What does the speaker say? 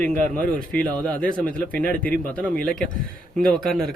எங்கார் மாதிரி ஒரு ஃபீல் ஆகுது. அதே சமயத்தில் பின்னாடி திரும்பி பார்த்தா நம்ம இலக்கியம் இங்கே உட்காந்து.